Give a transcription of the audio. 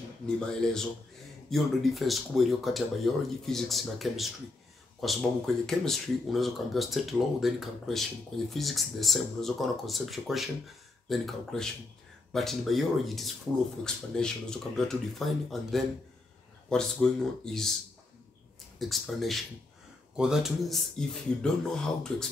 Ni maelezo. Hiyo ndio difference kubwa iliyo kati ya biology, physics na chemistry, kwa sababu kwenye chemistry unaweza ukaambiwa state law then calculation. Kwenye physics the same, unaweza kuwa na conceptual question then calculation, but in biology it is full of explanation. Unaweza ukaambiwa to define and then what is going on is explanation. Kwa that means if you don't know how to